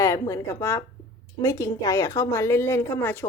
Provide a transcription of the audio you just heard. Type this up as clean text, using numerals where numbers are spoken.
เหมือนกับว่า ไม่จริงใจอะเข้ามาเล่นๆเข้ามาโช